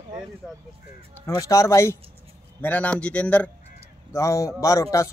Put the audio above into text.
नमस्कार भाई, मेरा नाम जितेंद्र, गांव बारोटा।